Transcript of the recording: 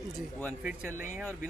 वो अनफिट चल रही हैं और बिना।